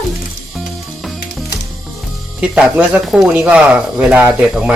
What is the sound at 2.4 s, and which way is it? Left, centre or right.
Speech, right.